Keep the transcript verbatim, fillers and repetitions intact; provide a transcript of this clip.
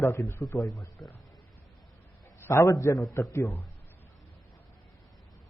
રાખીને સૂતો હોય મસ્ત. સાવજ જેનો તકિયો હોય.